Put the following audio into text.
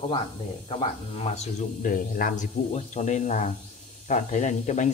Các bạn để các bạn mà sử dụng để làm dịch vụ ấy, cho nên là các bạn thấy là những cái bánh.